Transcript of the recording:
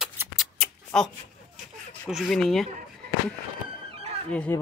आओ, कुछ भी नहीं है। ये।